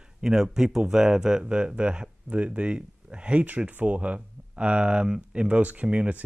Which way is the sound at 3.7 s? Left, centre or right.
Right.